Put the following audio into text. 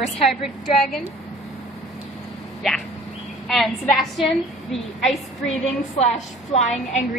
Hybrid dragon. Yeah. And Sebastian, the ice-breathing slash flying angry